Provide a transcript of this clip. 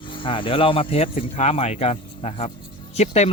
เดี๋ยวเรามา test สินค้าใหม่กันนะครับ คลิปเต็ม